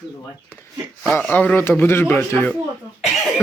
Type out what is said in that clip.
А в рота будеш брати її? Фото.